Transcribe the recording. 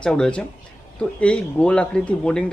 রয়েছে। তো এই গোল আকৃতি বোর্ডিংটা।